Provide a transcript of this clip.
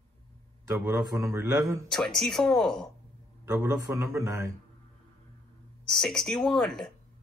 Doubled up for number 11. 24. Doubled up for number 9. 61.